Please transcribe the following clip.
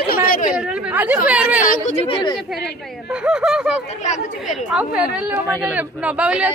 ଆଜି ଫେରୱେଲ। ଆଉ ଫେରୱେଲ ମାନେ ନବା ବୋଲି।